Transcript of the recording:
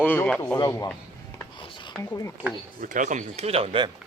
기억도 못하고 막. 한국인 우리 계약감 좀 키우자 근데.